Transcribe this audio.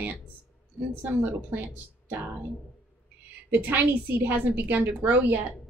And some little plants die. The tiny seed hasn't begun to grow yet.